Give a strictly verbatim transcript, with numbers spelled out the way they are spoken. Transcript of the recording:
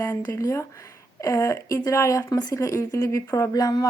Değerlendiriliyor. Ee, idrar yapmasıyla ilgili bir problem var.